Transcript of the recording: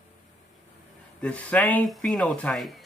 The same phenotype.